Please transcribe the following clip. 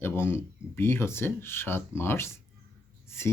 এবং বি হচ্ছে 7 March, C.